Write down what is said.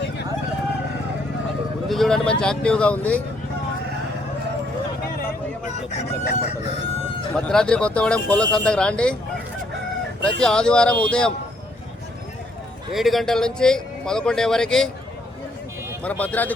ముందు చూడండి, మంచి యాక్టివ్గా ఉంది. భద్రాద్రి కొత్తగూడెం కోళ్ళ సంతకు రాండి. ప్రతి ఆదివారం ఉదయం 7 గంటల నుంచి 11 వరకు మన భద్రాద్రి.